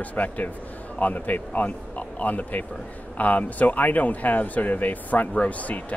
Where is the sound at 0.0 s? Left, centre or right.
Left.